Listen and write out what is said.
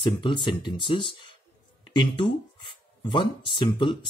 Simple sentences into one simple